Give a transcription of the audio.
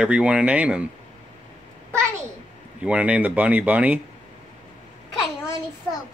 Whatever you want to name him. Bunny. You want to name the bunny Bunny? Kenny Lenny Soap.